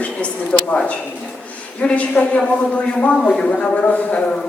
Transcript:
Світобачення. Юлічка є молодою мамою, вона.